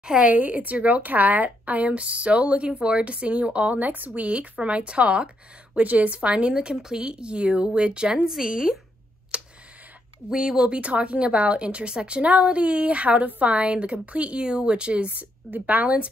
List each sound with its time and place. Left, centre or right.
0.0 s speech: centre
0.3 s speech: right; by 8.7 s centre
9.3 s a sound: right
10.3 s speech: centre
10.7 s speech: right
15.5 s speech: right